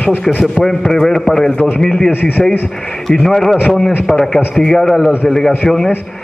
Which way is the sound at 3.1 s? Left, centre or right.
Centre.